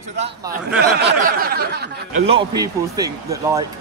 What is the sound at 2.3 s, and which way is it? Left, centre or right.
Speech, centre.